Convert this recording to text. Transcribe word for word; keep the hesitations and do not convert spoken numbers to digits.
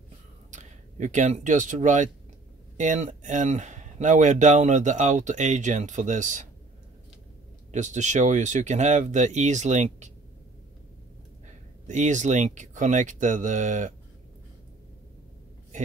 You can just write in, and now we have downloaded the auto agent for this, just to show you. So you can have the EzLink, the EzLink connected uh,